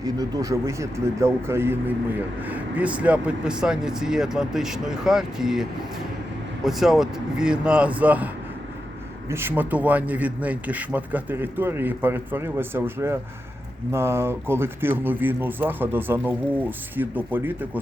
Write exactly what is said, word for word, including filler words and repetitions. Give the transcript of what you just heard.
І не дуже вигідний для України мир. Після підписання цієї Атлантичної хартії оця от війна за відшматування від неньки шматка території перетворилася вже на колективну війну Заходу за нову східну політику.